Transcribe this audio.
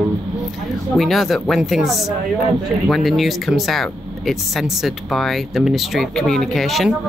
We know that when the news comes out, it's censored by the Ministry of Communication.